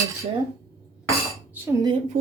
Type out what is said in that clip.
Şimdi.